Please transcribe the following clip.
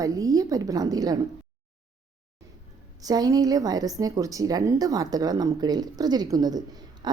വലിയ പരിഭ്രാന്തിയിലാണ്. ചൈനയിലെ വൈറസിനെ കുറിച്ച് രണ്ട് വാർത്തകളാണ് നമുക്കിടയിൽ പ്രചരിക്കുന്നത്.